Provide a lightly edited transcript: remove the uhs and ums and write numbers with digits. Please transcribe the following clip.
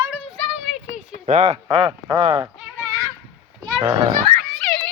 Yavrumuzu almaya çalışıyoruz. Ha ha ha. Yavrumuzu.